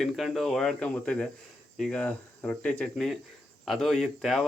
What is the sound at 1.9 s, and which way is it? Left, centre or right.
Speech, centre.